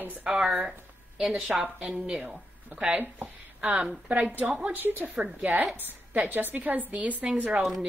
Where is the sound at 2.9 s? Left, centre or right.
Right.